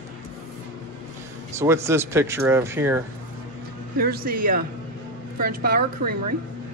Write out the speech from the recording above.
So what's this picture of here? There's the French Bauer Creamery.